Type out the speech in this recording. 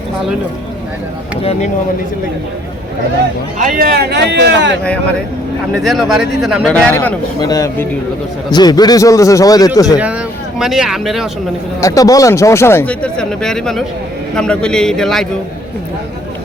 ভালো হইলো নিমো আমার নিচের লেগে। ভাই আমারে আপনি যেন বাড়ি দিতেন, আপনি বেহারি মানুষ। জি, ভিডিও চলতেছে, সবাই দেখতেছে। মানে আপনারে অসম্মান করে একটা বলেন, সমস্যা নাই। যাইতেছে, আপনি বেহারি মানুষ, আমরা কইলে এইটা লাইভে।